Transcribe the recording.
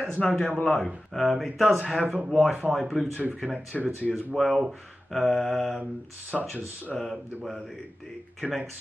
Let us know down below. It does have Wi-Fi, Bluetooth connectivity as well, such as well, it connects.